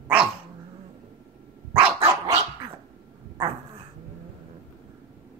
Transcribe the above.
(no speech)